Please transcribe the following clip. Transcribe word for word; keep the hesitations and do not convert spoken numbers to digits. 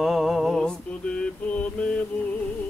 Господи, помилуй.